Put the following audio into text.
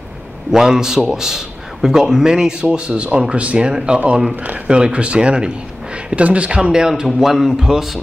One source. We've got many sources on Christianity, on early Christianity. It doesn't just come down to one person.